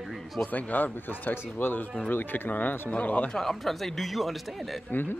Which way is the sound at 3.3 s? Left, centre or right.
Centre.